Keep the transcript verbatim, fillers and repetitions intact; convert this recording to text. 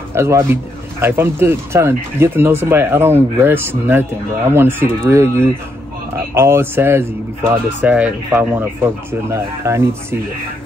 That's why I be like, if I'm trying to get to know somebody, I don't rush nothing, bro. I want to see the real you, uh, all sides of you before I decide if I want to fuck with you or not. I need to see you.